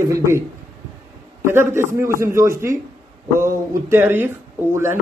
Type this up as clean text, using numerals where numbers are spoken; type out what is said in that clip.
في البيت. كتبت اسمي واسم زوجتي والتاريخ والعنوان.